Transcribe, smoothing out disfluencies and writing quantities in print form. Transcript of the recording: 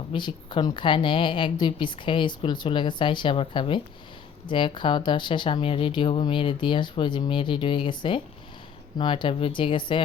বেশিক্ষণ খায় না, 1-2 পিস খেয়ে স্কুলে চলে গেছে, আইসে আবার খাবে। যে খাওয়া দাওয়া শেষ, আমি রেডি হবো, মেয়েরে দিয়ে আসবো। এই যে মেয়ে রেডি হয়ে গেছে, 9টা বেজে গেছে।